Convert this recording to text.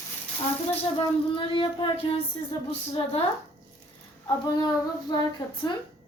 Arkadaşlar, ben bunları yaparken siz de bu sırada abone olup like atın.